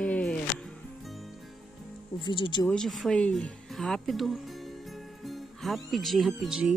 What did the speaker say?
O vídeo de hoje foi rápido, rapidinho, rapidinho.